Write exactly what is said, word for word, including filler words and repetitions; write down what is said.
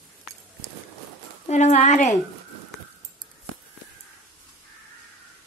Meno mare.